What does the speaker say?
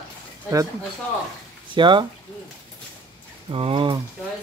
Sio.